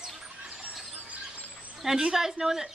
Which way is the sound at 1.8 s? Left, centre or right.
Centre.